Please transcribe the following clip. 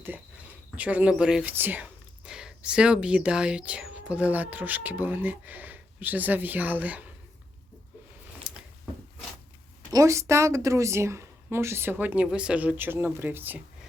Чорнобривці. Все об'їдають. Полила трошки, бо вони вже зав'яли. Ось так, друзі. Може, сьогодні висаджу чорнобривці.